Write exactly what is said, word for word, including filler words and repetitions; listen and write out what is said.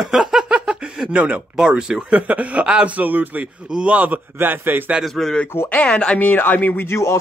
No, no, Barusu. Absolutely love that face. That is really, really cool. And, I mean, I mean, we do also